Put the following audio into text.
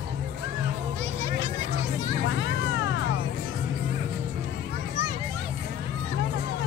Wow.